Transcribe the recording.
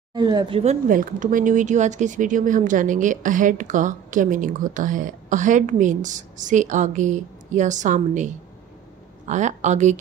Hello everyone, welcome to my new video. आज के इस वीडियो में हम जानेंगे अहेड का क्या मीनिंग होता है। अहेड मीन्स से आगे या सामने आया, आगे।